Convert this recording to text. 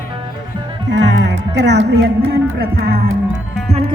ค่ะกราบเรียนท่านประธานท่าน